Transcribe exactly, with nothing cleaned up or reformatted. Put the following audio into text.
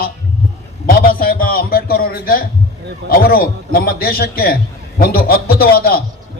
ಬಾಬಾ ಸಾಹೇಬ ಅಂಬೇಡ್ಕರ್ ಅವರಿದೆ. ಅವರು ನಮ್ಮ ದೇಶಕ್ಕೆ ಒಂದು ಅದ್ಭುತವಾದ.